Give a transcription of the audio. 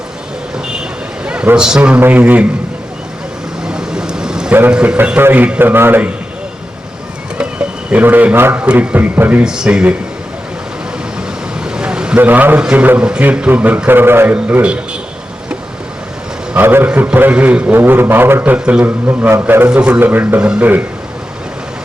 ரசூல் மைதீன் எனக்கு கட்டளையிட்ட நாளை என்னுடைய நாட்குறிப்பில் பதிவு செய்தேன். இந்த நாளுக்கு இவ்வளவு முக்கியத்துவம் இருக்கிறதா என்று அதற்கு பிறகு ஒவ்வொரு மாவட்டத்திலிருந்தும் நான் கலந்து கொள்ள வேண்டும் என்று.